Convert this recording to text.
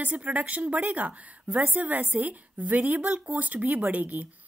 जैसे प्रोडक्शन बढ़ेगा वैसे वैसे वेरिएबल कॉस्ट भी बढ़ेगी।